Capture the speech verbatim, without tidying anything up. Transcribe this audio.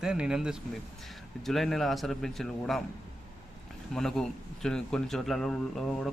నిర్ణయం తీసుకుంది. జూలై నెల ఆసరా పింఛన్లు కూడా మనకు కొన్ని చోట్లలో కూడా.